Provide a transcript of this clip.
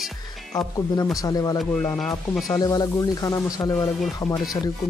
आपको बिना मसाले वाला गुड़ लाना है। आपको मसाले वाला गुड़ नहीं खाना, मसाले वाला गुड़ हमारे शरीर को।